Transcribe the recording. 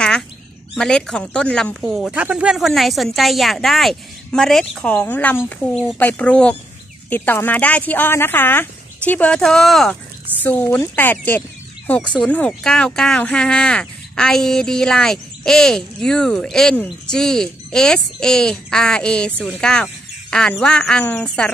คะ เมล็ดของต้นลำพูถ้าเพื่อนๆคนไหนสนใจอยากได้เมล็ดของลำพูไปปลูกติดต่อมาได้ที่อ้อนะคะที่เบอร์โทร 087 606 9955 ID Line AUNGSARA 09อ่านว่าอังส